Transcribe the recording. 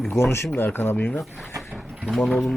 Bir konuşayım da Erkan abimle. Dumanoğlu'nun.